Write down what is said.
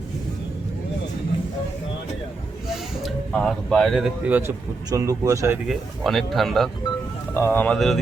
আর বাইরে দেখতেই পাচ্ছ প্রচণ্ড কুয়াশা, এদিকে অনেক ঠান্ডা। আমাদের।